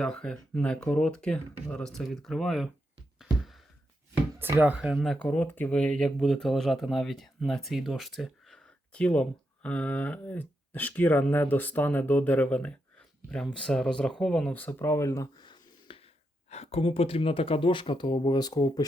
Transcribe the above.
Цвяхи не короткі. Зараз це відкриваю. Цвяхи не короткі, ви як будете лежати навіть на цій дошці тілом, шкіра не достане до деревини. Прям все розраховано, все правильно. Кому потрібна така дошка, то обов'язково пишіть.